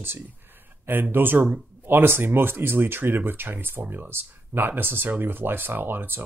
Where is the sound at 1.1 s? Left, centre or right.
Right.